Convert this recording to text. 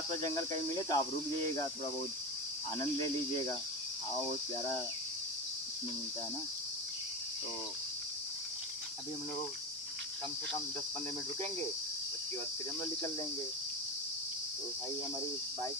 आसपास जंगल कहीं मिले तो आप रुक जाइएगा, थोड़ा बहुत आनंद ले लीजिएगा। हवा बहुत प्यारा इसमें मिलता है ना। तो अभी हम लोग कम से कम 10-15 मिनट रुकेंगे, उसके बाद फिर हम लोग निकल लेंगे। तो भाई हमारी बाइक।